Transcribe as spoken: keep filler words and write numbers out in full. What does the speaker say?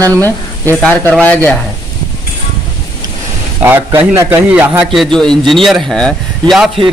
में ये कार्य करवाया गया है। आ, कहीं ना कहीं यहाँ के जो इंजीनियर हैं या फिर।